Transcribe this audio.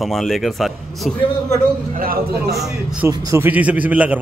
सामान लेकर सूफी जी से बिस्मिल्लाह करवा।